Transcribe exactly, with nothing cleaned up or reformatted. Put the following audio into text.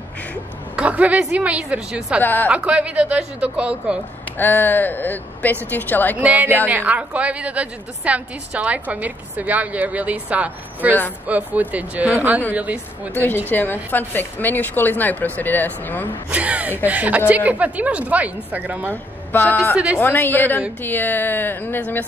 Kakve veze ima izražaju sad? Da. Ako je video dođe do koliko? E, petsto tisuća lajkova Ne, ne, ne, objavljen. ako ovaj video dođe do sedam tisuća lajkova, Mirki se objavljuje release first uh, footage, uh, unreleased footage. Tužit će me. Fun fact, meni u školi znaju profesori da ja snimam. I kak se zove- A čekaj, pa ti imaš dva Instagrama. Pa, Šta ti se desilo s onaj jedan prvim? ti je, ne znam, ja.